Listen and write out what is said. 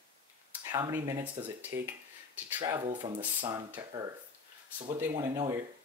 How many minutes does it take to travel from the sun to Earth? So what they want to know